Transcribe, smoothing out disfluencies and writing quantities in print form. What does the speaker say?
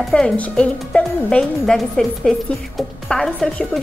Hidratante, ele também deve ser específico para o seu tipo de